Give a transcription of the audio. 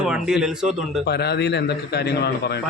വണ്ടിയിൽ എൽസോത്തുണ്ട്. പരാതിയിൽ എന്തൊക്കെ കാര്യങ്ങളാണ് പറയുന്നത്?